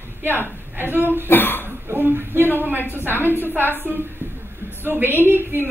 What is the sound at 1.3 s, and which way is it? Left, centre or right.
Speech, left.